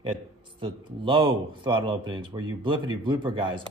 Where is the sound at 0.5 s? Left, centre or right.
Centre.